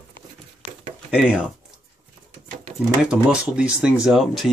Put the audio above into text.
Anyhow, you might have to muscle these things out until